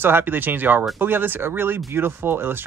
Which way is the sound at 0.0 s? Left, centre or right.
Right.